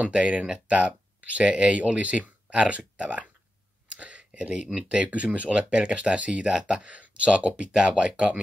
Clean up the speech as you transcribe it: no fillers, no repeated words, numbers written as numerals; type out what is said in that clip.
Luonteinen, että se ei olisi ärsyttävä. Eli nyt ei kysymys ole pelkästään siitä, että saako pitää vaikka.